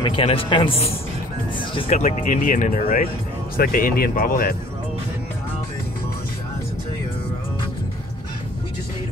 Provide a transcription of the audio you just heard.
McKenna Dance. She's got like the Indian in her, right? She's like the Indian bobblehead.